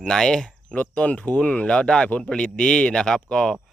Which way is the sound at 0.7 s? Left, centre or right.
Left.